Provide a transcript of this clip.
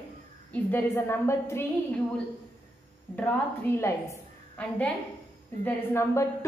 If there is a number 3, you will draw 3 lines, and then if there is number